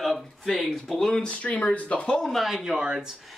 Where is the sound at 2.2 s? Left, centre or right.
Centre.